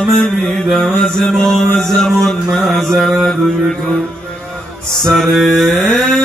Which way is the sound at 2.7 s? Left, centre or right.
Centre.